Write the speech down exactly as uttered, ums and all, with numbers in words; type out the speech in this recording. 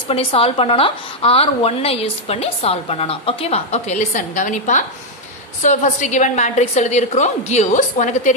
பண்ணி சால்வ் பண்ணணும்? ஆர் ஒன்னை யூஸ் பண்ணி சால்வ் பண்ணணும். ஓகேவா? Okay, listen, கவனிப்பா. So first given matrix எழுதி இருக்கிறோம். கிவ்ஸ் உனக்கு தெரியும்.